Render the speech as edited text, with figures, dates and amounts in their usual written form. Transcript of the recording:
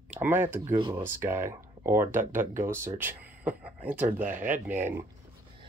I might have to Google this guy or DuckDuckGo search. Enter the Headman.